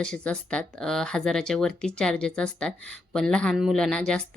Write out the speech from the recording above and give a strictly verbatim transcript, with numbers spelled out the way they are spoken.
तसेच असतात, हजाराच्या वरती चार्जेस असतात, पण लहान मुलांना जास्त.